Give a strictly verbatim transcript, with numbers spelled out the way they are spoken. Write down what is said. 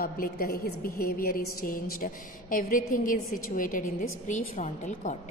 Public, the, his behavior is changed. Everything is situated in this prefrontal cortex.